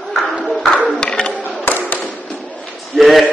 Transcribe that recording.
Yes.